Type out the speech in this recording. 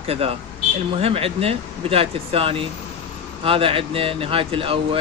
كذا. المهم عندنا بداية الثاني، هذا عندنا نهاية الأول.